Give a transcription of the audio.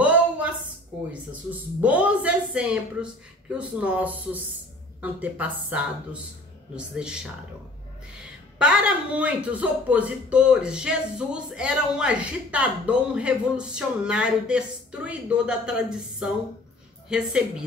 Boas coisas, os bons exemplos que os nossos antepassados nos deixaram. Para muitos opositores, Jesus era um agitador, um revolucionário, destruidor da tradição recebida.